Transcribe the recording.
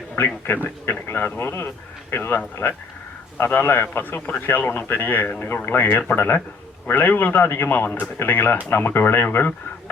Blink அது இல்லைங்களா? அது ஒரு இதுதான் அதில். அதால் பசு புரட்சியால் ஒன்றும் பெரிய நிகழ்வுகள்லாம் ஏற்படலை. விளைவுகள் தான் அதிகமாக வந்தது இல்லைங்களா? நமக்கு விளைவுகள்.